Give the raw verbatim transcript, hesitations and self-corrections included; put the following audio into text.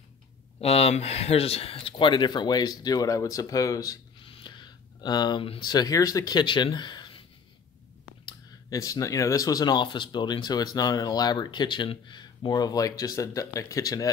Um, there's quite a different ways to do it, I would suppose. Um, so here's the kitchen. It's not, you know, this was an office building, so it's not an elaborate kitchen, more of like just a, a kitchenette.